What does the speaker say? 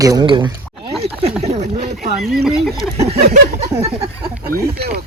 घेऊन घेऊन. पाणी नाही.